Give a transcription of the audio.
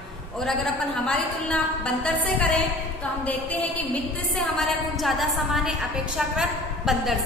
और अगर अपन हमारी तुलना बंदर से करें तो हम देखते हैं कि मित्र से हमारे गुण ज्यादा समान है अपेक्षाकृत बंदर।